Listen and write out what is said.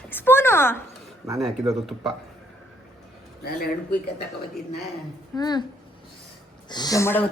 Spoon. ನಾನೇ ಹಾಕಿದ್ದು ತುಪ್ಪ. ನಾನು ಹಣ್ಣು ಕುಯ್ಕ ತಗೊಬತ್ತಿದ್ನ. ಊಟ ಮಾಡೋ.